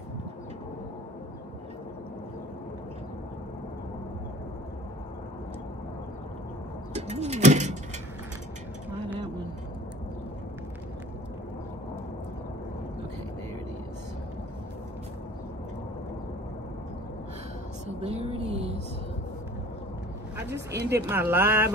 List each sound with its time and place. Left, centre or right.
6.9 s bird: right
18.0 s a sound: right
20.4 s speech: right
20.9 s speech: centre